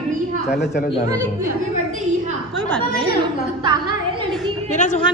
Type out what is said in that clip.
चलो चलो जाने दो, कोई बात नहीं। मेरा जुहान।